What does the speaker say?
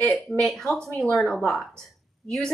It helped me learn a lot.